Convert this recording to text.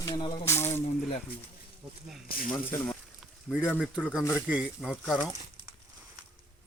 నేను అలాగో మామే ముందు లేకుండా. మీడియా మిత్రులకందరికీ నమస్కారం.